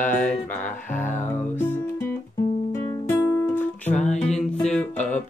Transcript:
My house, trying to up.